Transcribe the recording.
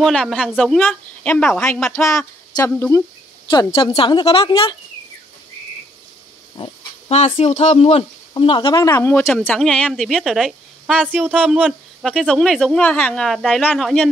Mua làm hàng giống nhá. Em bảo hành mặt hoa trầm đúng chuẩn trầm trắng cho các bác nhá. Đấy, hoa siêu thơm luôn. Hôm nọ các bác nào mua trầm trắng nhà em thì biết rồi đấy. Hoa siêu thơm luôn. Và cái giống này giống hàng Đài Loan họ nhân.